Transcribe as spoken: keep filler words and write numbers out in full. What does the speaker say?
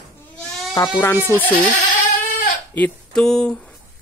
Kapuran susu itu.